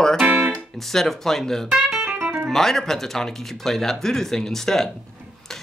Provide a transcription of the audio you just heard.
Instead of playing the minor pentatonic, you could play that voodoo thing instead.